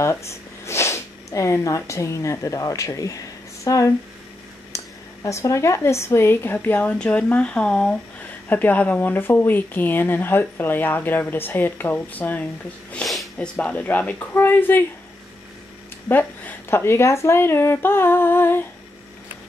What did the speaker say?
And 19 at the Dollar Tree. So that's what I got this week. Hope y'all enjoyed my haul. Hope y'all have a wonderful weekend, and hopefully I'll get over this head cold soon because it's about to drive me crazy. But talk to you guys later. Bye.